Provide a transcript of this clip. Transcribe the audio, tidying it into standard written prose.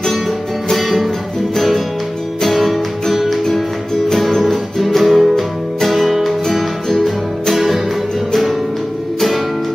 (no speech)